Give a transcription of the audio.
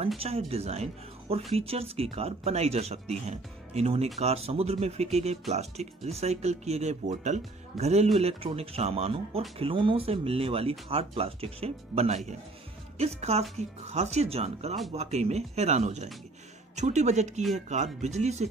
मनचाहे design और features की car बनाई जा सकती हैं। इन्होंने कार समुद्र में फेंके गए प्लास्टिक, रिसाइकल किए गए बोतल, घरेलू इलेक्ट्रॉनिक सामानों और खिलौनों से मिलने वाली हार्ड प्लास्टिक से बनाई है। इस कार की खासियत जानकर आप वाकई में हैरान हो जाएंगे। छोटे बजट की यह कार बिजली से।